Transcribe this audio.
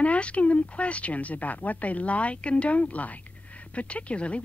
And asking them questions about what they like and don't like, particularly.